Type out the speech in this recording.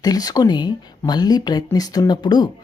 తెలుసుకొని మళ్ళీ ప్రయత్నిస్తున్నప్పుడు.